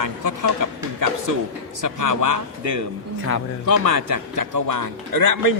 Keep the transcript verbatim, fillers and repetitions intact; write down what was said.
ก็เท่ากับคุณกลับสู่สภาวะเดิม ครับ ก็มาจากจักรวาลและไม่